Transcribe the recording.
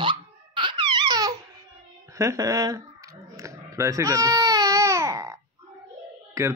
थोड़ा ऐसे कर दो। कर।